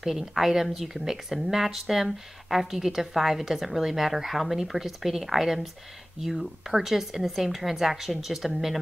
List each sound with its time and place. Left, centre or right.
0.0 s a woman's voice: centre